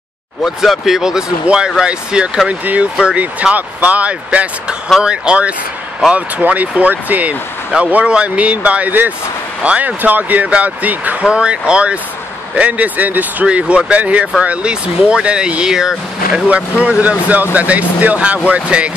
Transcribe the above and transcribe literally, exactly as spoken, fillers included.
What's up, people? This is White Rice here, coming to you for the top five best current artists of twenty fourteen. Now, what do I mean by this? I am talking about the current artists in this industry who have been here for at least more than a year and who have proven to themselves that they still have what it takes.